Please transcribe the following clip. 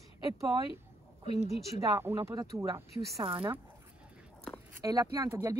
E poi quindi ci dà una potatura più sana e la pianta di